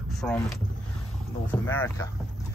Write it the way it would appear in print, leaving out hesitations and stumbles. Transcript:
from North America.